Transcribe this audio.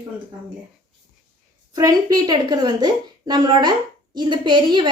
Front pleat எடுக்கிறது வந்து நம்மளோட இந்த பெரிய.